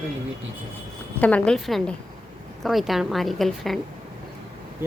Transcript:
તમારી ગર્લફ્રેન્ડ કઈ તાણ મારી ગર્લફ્રેન્ડ.